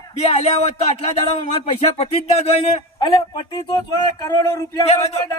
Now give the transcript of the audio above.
બે આલ્યા હોત તો આટલા દાડામાં મારા પૈસા પતી જ ના જોય ને. અલે પટી તો જોય, કરોડો રૂપિયા એ બધું.